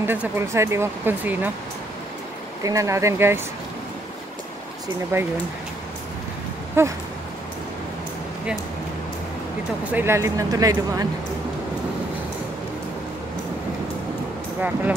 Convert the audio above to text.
Doon sa poolside, ewan ko kung sino. Tingnan natin guys. Sino ba yun? Oh. Yan. Dito ako sa ilalim ng tulay dumaan. Diba ako lang.